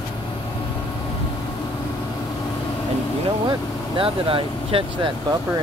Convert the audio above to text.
And you know what? Now that I catch that bumper